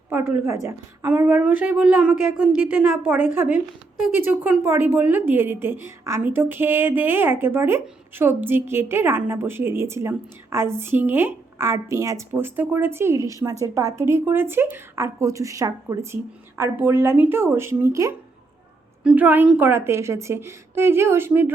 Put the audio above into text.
পটল ভাজা। আমার বরমশাই বললো আমাকে এখন দিতে না, পরে খাবে। তো কিছুক্ষণ পরই বললো দিয়ে দিতে। আমি তো খেয়ে দিয়ে একেবারে সবজি কেটে রান্না বসিয়ে দিয়েছিলাম। আর ঝিঙে আর পেঁয়াজ পোস্ত করেছি, ইলিশ মাছের পাতুরি করেছি আর কচুর শাক করেছি। আর বললামই তো অশ্মিকে ড্রয়িং করাতে এসেছে। তো এই যে অশ্মি।